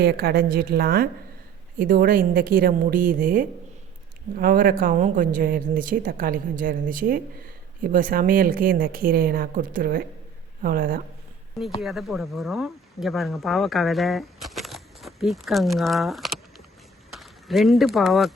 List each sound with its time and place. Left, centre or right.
0.0 s a woman's voice: right
11.8 s speech: centre